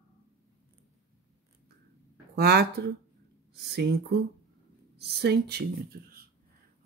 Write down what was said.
4, 5 centímetros.